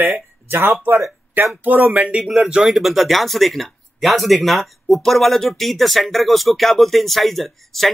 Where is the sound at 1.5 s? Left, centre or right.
Right.